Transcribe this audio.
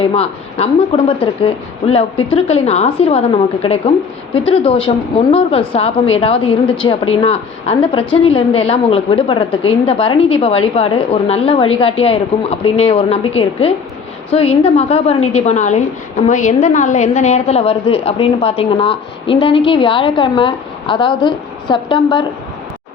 மூலயமா நம்ம குடும்பத்திற்கு உள்ள பித்ருக்களின் ஆசீர்வாதம் நமக்கு கிடைக்கும். பித்ரு தோஷம், முன்னோர்கள் சாபம் ஏதாவது இருந்துச்சு அப்படின்னா அந்த பிரச்சனையிலிருந்து எல்லாம் உங்களுக்கு விடுபடுறதுக்கு இந்த பரணி தீப வழிபாடு ஒரு நல்ல வழிகாட்டியாக இருக்கும் அப்படின்னு ஒரு நம்பிக்கை இருக்குது. ஸோ இந்த மகாபரணி தீப நாளில் நம்ம எந்த நாளில் எந்த நேரத்தில் வருது அப்படின்னு பார்த்தீங்கன்னா, இந்த அன்னைக்கு வியாழக்கிழமை, அதாவது செப்டம்பர்.